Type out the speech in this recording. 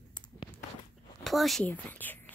Plushie Adventures.